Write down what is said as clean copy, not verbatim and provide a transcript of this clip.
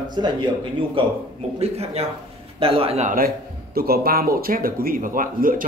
Rất là nhiều cái nhu cầu, mục đích khác nhau. Đại loại là ở đây tôi có 3 mẫu chép để quý vị và các bạn lựa chọn.